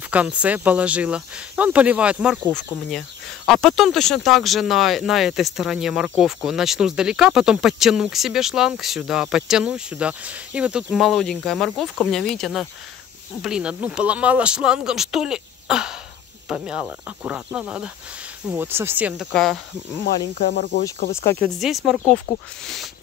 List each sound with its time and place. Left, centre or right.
0.1 s speech: centre
20.3 s speech: left
21.4 s speech: centre